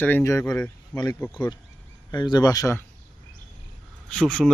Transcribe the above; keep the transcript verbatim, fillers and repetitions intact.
Enjoy করে মালিক পক্ষর। এই যে বাসা, খুব সুন্দর।